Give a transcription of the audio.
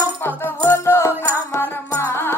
সম্পদ হলো আমার মা।